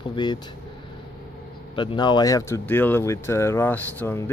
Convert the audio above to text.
of it. But now I have to deal with rust on